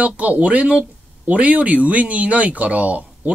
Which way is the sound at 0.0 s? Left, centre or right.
Right.